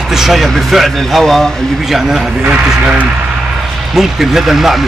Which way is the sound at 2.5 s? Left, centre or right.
Centre.